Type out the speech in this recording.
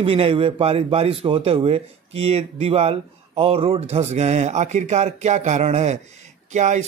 भी नहीं हुए बारिश को होते हुए कि ये दीवार और रोड धंस गए हैं। आखिरकार क्या कारण है? क्या इस